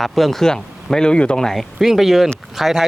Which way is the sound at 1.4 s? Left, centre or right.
Centre.